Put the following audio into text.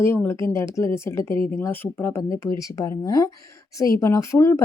உங்களுக்கு இந்த இடத்துல ரிசல்ட்டு தெரியுதுங்களா? சூப்பராக வந்து போயிடுச்சு பாருங்கள். ஸோ இப்போ நான் ஃபுல்